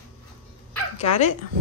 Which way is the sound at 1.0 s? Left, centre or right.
Centre.